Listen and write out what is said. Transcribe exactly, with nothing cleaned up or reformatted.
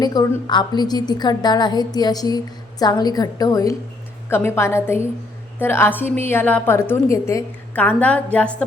जेणेकरून आपली जी तिखट डाळ आहे ती अशी चांगली घट्ट होईल कमी पाण्यातही. तर अशी मी याला परतून घेते. कांदा जास्त.